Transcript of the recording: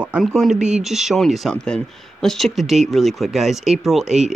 I'm going to be just showing you something. Let's check the date really quick, guys. April 8.